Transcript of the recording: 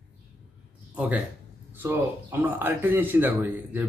ওকে, so আমরা আরেকটা জিনিস চিন্তা করি যে